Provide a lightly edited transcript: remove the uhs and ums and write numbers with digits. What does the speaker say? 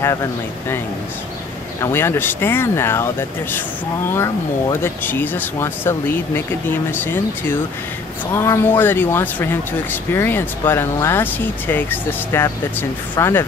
Heavenly things. And we understand now that there's far more that Jesus wants to lead Nicodemus into, far more that he wants for him to experience. But unless he takes the step that's in front of